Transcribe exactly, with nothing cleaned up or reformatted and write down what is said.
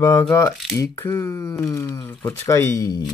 バが行く。こっちかい。